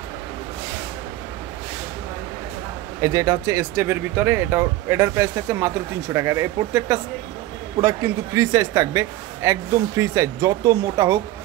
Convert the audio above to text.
এই যে এটা হচ্ছে স্টেপের ভিতরে, এটার প্রাইস থাকছে মাত্র 300 টাকা। আর এই প্রত্যেকটা প্রোডাক্ট কিন্তু ফ্রি সাইজ থাকবে, একদম ফ্রি সাইজ, যত মোটা হোক।